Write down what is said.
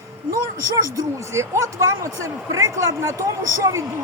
Ну що ж, друзі, от вам оце приклад на тому, що відбувається.